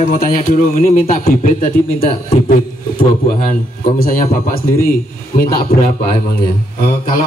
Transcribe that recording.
Mau tanya dulu, ini minta bibit tadi, minta bibit buah-buahan. Kalau misalnya Bapak sendiri minta berapa emangnya? Kalau